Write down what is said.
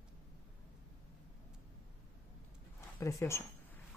Precioso.